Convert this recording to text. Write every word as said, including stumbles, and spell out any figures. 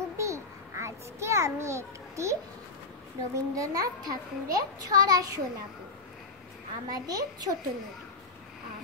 Ruby. আজকে আমি একটি রবীন্দ্রনাথ ঠাকুরের ছড়া শোনাবো, আমাদের ছোট নদী।